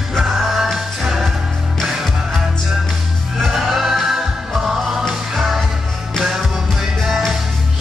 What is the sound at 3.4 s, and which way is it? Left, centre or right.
Music, centre.